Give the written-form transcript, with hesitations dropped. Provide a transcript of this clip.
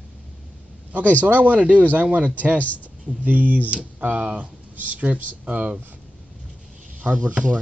Okay, so what I want to do is I want to test these strips of hardwood flooring.